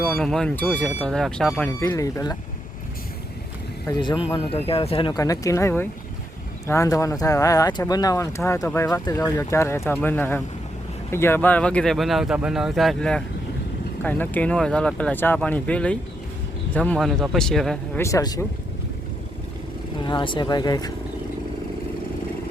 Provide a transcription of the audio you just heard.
પીવાનું મન શું છે તો જરાક ચા પાણી પી લઈએ પહેલાં, પછી જમવાનું તો ક્યારે થાય એનું કાંઈ નક્કી નહીં હોય. રાંધવાનું થાય, હાથે બનાવવાનું થાય તો ભાઈ વાત જ આવજો ક્યારે થાય બનાવે એમ. 11-12 વાગે થાય બનાવતા બનાવતા, એટલે કાંઈ નક્કી ન હોય. ચાલો પહેલાં ચા પાણી પી લઈ, જમવાનું તો પછી હવે વિચારશું. હા છે ભાઈ કંઈક.